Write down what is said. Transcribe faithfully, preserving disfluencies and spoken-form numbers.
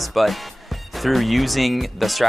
But through using the